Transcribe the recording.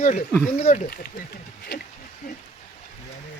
ఎందుకంటే.